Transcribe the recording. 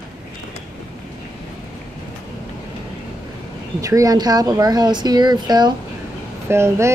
The tree on top of our house here fell there.